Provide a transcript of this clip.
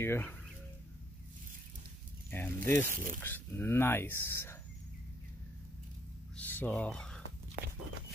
Here, and this looks nice. So.